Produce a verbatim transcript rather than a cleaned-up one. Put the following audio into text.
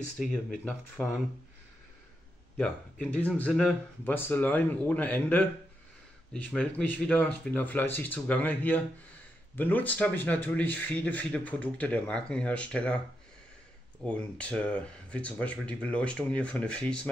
Hier mit Nachtfahren. Ja, in diesem Sinne, Basteleien ohne Ende. Ich melde mich wieder, ich bin da fleißig zugange hier. Benutzt habe ich natürlich viele, viele Produkte der Markenhersteller und äh, wie zum Beispiel die Beleuchtung hier von der Viessmann.